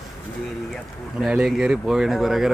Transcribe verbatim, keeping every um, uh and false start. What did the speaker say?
അങ്ങനെ അളിയൻ കയറി പോവേണ്. കുറേ.